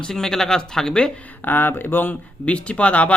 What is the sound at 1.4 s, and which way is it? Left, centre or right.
Speech, left.